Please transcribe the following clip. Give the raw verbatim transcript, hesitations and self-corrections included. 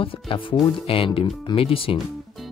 A food and medicine.